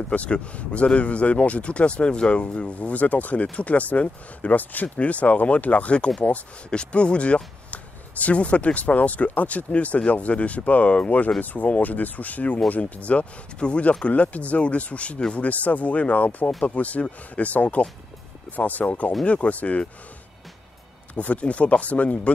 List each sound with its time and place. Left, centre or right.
0.1 s speech: left
21.1 s speech: left